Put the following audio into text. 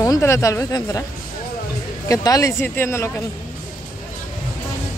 Pregúntale, tal vez tendrá. ¿Qué tal? Y si tiene lo que no.